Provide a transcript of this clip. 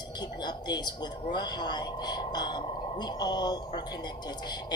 Keeping updates with Royale High. We all are connected.